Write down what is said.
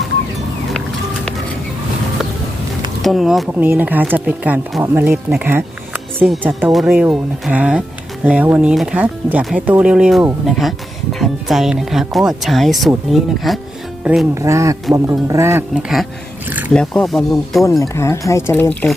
ต้นเงาะพวกนี้นะคะจะเป็นการเพาะเมล็ดนะคะ ซึ่งจะโตเร็วนะคะ แล้ววันนี้นะคะอยากให้โตเร็วๆนะคะ ทันใจนะคะก็ใช้สูตรนี้นะคะ เร่งรากบำรุงรากนะคะ แล้วก็บำรุงต้นนะคะ ให้เจริญเติบ